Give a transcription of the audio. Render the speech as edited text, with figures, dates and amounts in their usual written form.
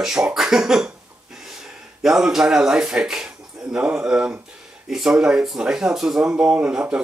Schock. Ja, so ein kleiner Lifehack. Ne? Ich soll da jetzt einen Rechner zusammenbauen und habe da